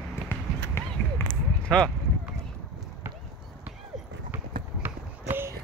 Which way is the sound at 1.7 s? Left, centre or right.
Centre.